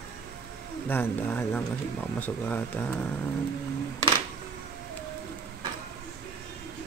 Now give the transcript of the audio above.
Dahan-dahan lang kasi baka masugatan.